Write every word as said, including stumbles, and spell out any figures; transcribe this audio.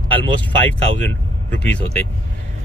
Almost five thousand rupees होते।